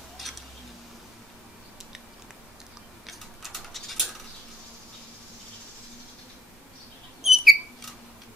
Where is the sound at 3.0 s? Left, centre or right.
Centre.